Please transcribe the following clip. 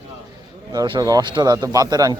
দর্শক অষ্টধাতু বাতের আংটি।